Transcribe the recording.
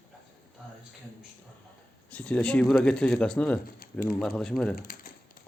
Daha erkenmiş normalde. Stile şeyi buraya getirecek aslında da. Benim arkadaşım öyle.